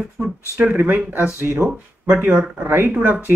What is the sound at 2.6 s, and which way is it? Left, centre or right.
Speech, right.